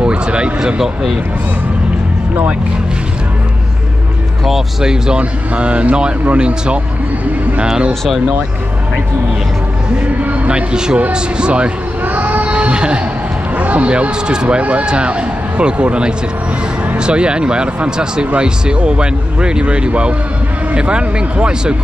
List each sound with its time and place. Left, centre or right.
0.0 s speech: right
4.5 s speech: centre
5.0 s speech: right
10.0 s a sound: right
10.5 s speech: right
12.1 s vehicle: right
12.5 s vehicle: right
13.6 s speech: right
14.6 s speech: right